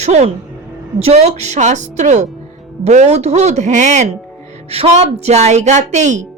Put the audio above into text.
যোগশাস্ত্র, বৌদ্ধ ধ্যান সব জায়গাতেই।